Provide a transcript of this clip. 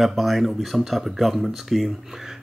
Buying, it'll be some type of government scheme.